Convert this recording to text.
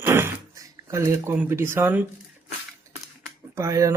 কালকে কম্পিটিশন পায়রা।